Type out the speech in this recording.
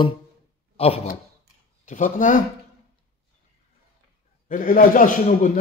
أفضل. اتفقنا؟ العلاجات شنو قلنا؟